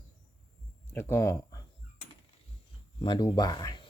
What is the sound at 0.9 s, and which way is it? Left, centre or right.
Speech, centre.